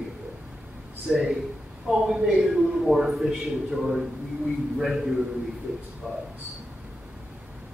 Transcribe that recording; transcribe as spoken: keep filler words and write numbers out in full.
Say, oh, we made it a little more efficient, or we, we regularly fix bugs.